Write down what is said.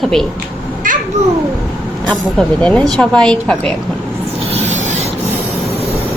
খাবে? আব্বু খাবে, তাই না? সবাই খাবে এখন।